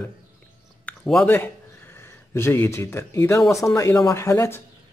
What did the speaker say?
واضح؟ جيد جدا. إذا وصلنا إلى مرحلة.